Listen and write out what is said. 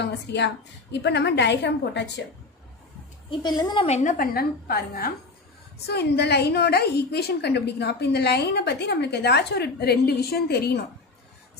சரியா? இப்போ நம்ம டயக்ராம் போட்டாச்சு. இப்போ இதுலேருந்து நம்ம என்ன பண்ணலான்னு பாருங்கள். ஸோ இந்த லைனோட ஈக்குவேஷன் கண்டுபிடிக்கணும். அப்போ இந்த லைனை பற்றி நம்மளுக்கு ஏதாச்சும் ஒரு ரெண்டு விஷயம் தெரியணும்.